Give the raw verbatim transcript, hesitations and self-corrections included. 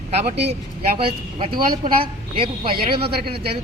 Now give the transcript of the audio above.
కాబట్టి ఈ అవకాశం ప్రతి వాళ్ళకి కూడా రేపు ఇరవై ఎనిమిదో తారీఖున జరుగుతుంది.